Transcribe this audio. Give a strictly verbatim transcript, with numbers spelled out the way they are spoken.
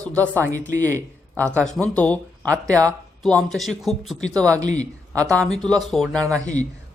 सुद्धा सांगितली आहे. आकाश म्हणतो, आत्या, तू आमच्याशी खूप चुकीचं वागली, आता आम्ही तुला सोडणार नाही.